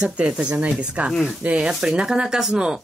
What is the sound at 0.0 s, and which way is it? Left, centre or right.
A woman's voice, centre.